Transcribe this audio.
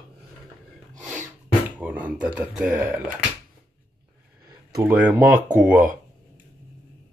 Onhan tätä täällä. Tulee makua.